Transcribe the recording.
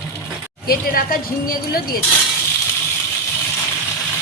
কেটে রাখা ঝিঙেগুলো দিয়ে দিচ্ছি।